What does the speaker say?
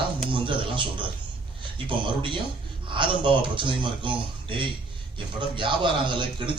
முன் வந்து அதெல்லாம் சொல்றாரு. இப்போ மறுபடியும் ஆதம்பாவா பிரச்சனையுமா இருக்கும். டேய், என் படம் வியாபாரம் ஆகலை, கெடுக்க.